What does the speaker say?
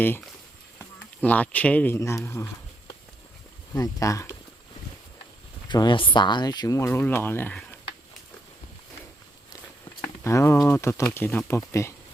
Lá chế đi nè. Chà. Rồi xả đấy chỉ mua lúa lò này. Đó, tôi kì nó bóp bể.